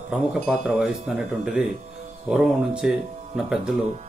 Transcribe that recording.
ప్రముఖ పాత్ర వహిస్తున్నటువంటిది పూర్వం నుంచి ఉన్న పెద్దలు.